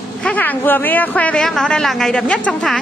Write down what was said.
Khách hàng vừa mới khoe với em là hôm nay là ngày đẹp nhất trong tháng.